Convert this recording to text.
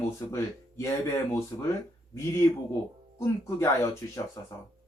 모습을, 예배의 모습을 미리 보고 꿈꾸게 하여 주시옵소서.